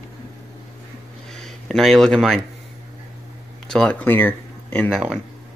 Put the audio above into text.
And now you look at mine. It's a lot cleaner in that one.